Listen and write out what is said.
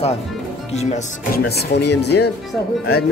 صافي كيجمع السخونيه مزيان. عاد.